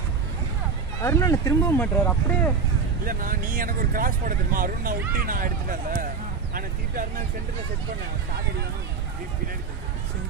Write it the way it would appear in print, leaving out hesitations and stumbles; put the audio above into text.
அருண் திரும்பவும் மாட்டுறாரு அப்படியே. இல்ல, நான் நீ எனக்கு ஒரு கிராஸ் போட தெரியுமா? அருண் நான் விட்டு நான் எடுத்துட்டேன்ல. ஆனா திருப்பி அருணா சென்டர்ல செட் பண்ணேன். ஸ்டார்ட் அடிக்காம திருப்பி பின்னாடி.